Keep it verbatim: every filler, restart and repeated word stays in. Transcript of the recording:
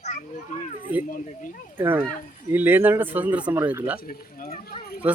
జగన్మోహన్ రెడ్డి. ఆ, వీళ్ళు ఏంటంటే స్వతంత్ర సమరయోధులా? ఆ.